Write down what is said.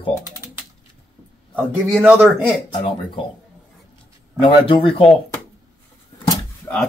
I'll give you another hint. I don't recall. You know what I do recall? I'll